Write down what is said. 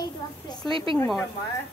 Sleeping mode.